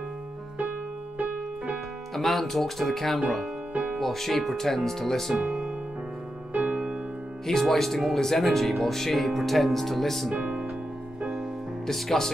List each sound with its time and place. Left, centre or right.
2.1 s speech: centre
6.5 s music: right
7.4 s speech: centre
10.3 s music: right
11.8 s speech: centre